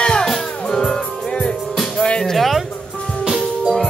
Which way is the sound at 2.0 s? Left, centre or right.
Left.